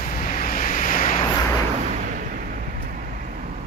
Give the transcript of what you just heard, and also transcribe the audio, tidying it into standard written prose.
(no speech)